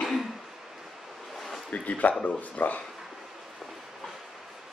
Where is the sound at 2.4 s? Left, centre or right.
Left.